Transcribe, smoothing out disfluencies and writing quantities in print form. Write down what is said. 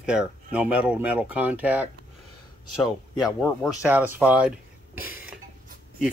There, no metal to metal contact. So yeah, we're satisfied. You